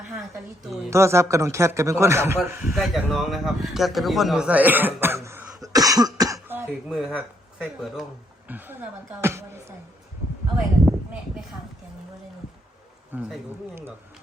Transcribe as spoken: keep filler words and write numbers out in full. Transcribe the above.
ห่างตะลิตูน โทรศัพท์กับน้องแคทก็เป็นคน โทรศัพท์ก็ได้จากน้องนะครับ แคทก็เป็นคนใส่ ถือมือครับใส่เปิดวง โทรศัพท์มันเก่าบ่ได้ใส่ เอาไว้กับแม่แม่ค้างเตียงนี้บ่ได้เลย อืม ใส่รู้ยังดอก